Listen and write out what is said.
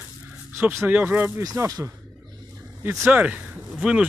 Собственно, я уже объяснял, что и царь вынужден.